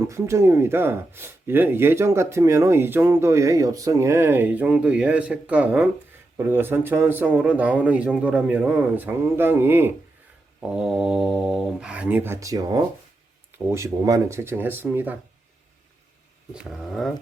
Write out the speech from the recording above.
품종입니다. 예전 같으면은 이 정도의 엽성에 이 정도의 색감 그리고 선천성으로 나오는 이 정도라면은 상당히 많이 받지요. 55만원 책정했습니다. 자.